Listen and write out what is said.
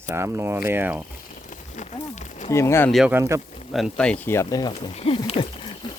สามหนอแล้ว ทีมงานเดียวกันกับอันไต้เขียดได้ครับนี่